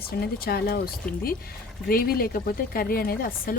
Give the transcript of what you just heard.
అనేది చాలా వస్తుంది. గ్రేవీ లేకపోతే కర్రీ అనేది అస్సలు.